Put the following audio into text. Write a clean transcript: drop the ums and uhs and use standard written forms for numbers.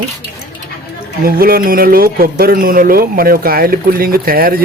నువ్వుల నూనెలో, కొబ్బరి నూనెలో మన యొక్క ఆయిల్ పుల్లింగ్ తయారు.